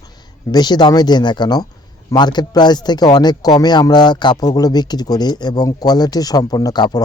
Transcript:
বেশি দামে দিই না কেন, মার্কেট প্রাইস থেকে অনেক কমে আমরা কাপড়গুলো বিক্রি করি এবং কোয়ালিটি সম্পন্ন কাপড়।